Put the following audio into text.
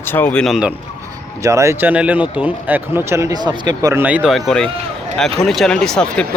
অভিনন্দন। যারা এই চ্যানেলে নতুন, এখনও চ্যানেলটি সাবস্ক্রাইব করেন নাই, দয়া করে এখনই চ্যানেলটি সাবস্ক্রাইব।